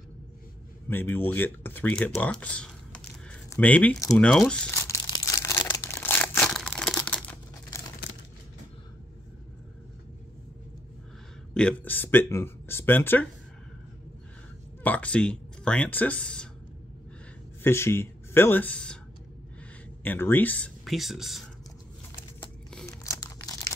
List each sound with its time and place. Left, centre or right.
0.8 s speech: centre
4.3 s crumpling: centre
11.5 s speech: centre
14.8 s speech: centre
17.6 s speech: centre
20.0 s speech: centre
22.7 s crumpling: centre
23.0 s crumpling: centre